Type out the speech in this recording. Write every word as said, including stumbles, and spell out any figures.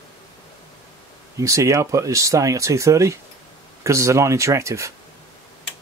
You can see the output is staying at two thirty because it's a line interactive.